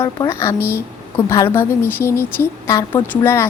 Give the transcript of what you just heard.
পর আমি খুব ভালোভাবে মিশিয়ে নিচ্ছি। তারপর চুলার